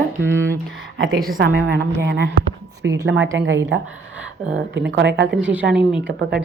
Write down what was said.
അത്യാവശ്യം സമയം വേണം, ഞാൻ സ്പീഡിൽ മാറ്റാൻ കഴിയില്ല. പിന്നെ കുറേ കാലത്തിന് ശേഷമാണ് ഈ മേക്കപ്പൊക്കെ.